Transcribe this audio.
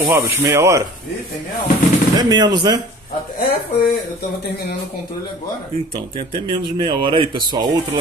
Robert, meia hora? Ih, tem meia hora. É menos, né? Até, foi, eu tava terminando o controle agora. Então, tem até menos de meia hora aí, pessoal. Outra.